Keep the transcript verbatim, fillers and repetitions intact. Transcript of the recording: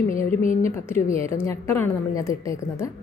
മീൻ ഒരു മീനിന് പത്ത് രൂപയായിരുന്നു. ഞട്ടറാണ് നമ്മൾ ഇതിനകത്ത് ഇട്ടേക്കുന്നത്.